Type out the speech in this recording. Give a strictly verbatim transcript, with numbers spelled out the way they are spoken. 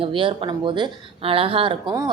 Wear பண்ணும்போது அழகாக இருக்கும்.